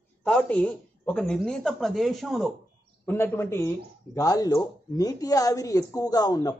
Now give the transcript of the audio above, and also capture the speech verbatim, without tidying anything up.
కాబట్టి ఒక నిర్ణీత ప్రదేశంలో ఉన్నటువంటి గాలిలో నీటి ఆవిరి ఎక్కువగా ఉన్నప్పుడు.